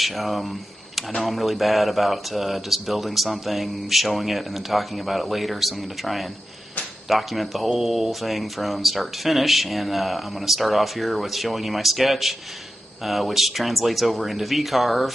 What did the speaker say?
I know I'm really bad about just building something, showing it, and then talking about it later, so I'm going to try and document the whole thing from start to finish. And I'm going to start off here with showing you my sketch, which translates over into VCarve.